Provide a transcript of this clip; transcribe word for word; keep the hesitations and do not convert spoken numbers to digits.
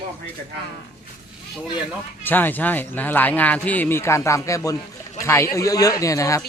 มอบให้กับทาง โรงเรียนเนาะ ใช่ใช่นะหลายงานที่มีการรำแก้บนไข่เยอะๆเนี่ยนะครับ